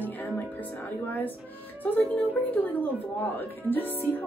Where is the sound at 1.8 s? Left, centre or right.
Left.